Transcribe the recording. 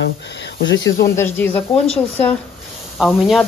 Уже сезон дождей закончился, а у меня